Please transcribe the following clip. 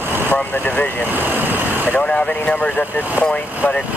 From the division. I don't have any numbers at this point, but it's